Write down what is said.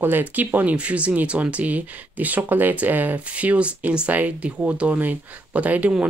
Keep on infusing it until the chocolate fills inside the whole donut. But I didn't want.